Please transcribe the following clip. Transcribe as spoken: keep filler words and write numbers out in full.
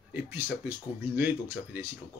Et puis ça peut se combiner, donc ça fait des cycles encore.